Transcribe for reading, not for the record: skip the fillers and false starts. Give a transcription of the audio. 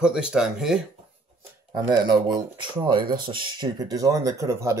Put this down here, and then I will try. That's a stupid design. They could have had